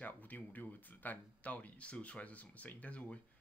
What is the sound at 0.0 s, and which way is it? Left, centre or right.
Speech, left.